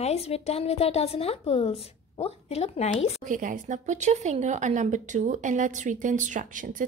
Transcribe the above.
Guys, we're done with our dozen apples. Oh, they look nice. Okay guys, now put your finger on number 2 and let's read the instructions.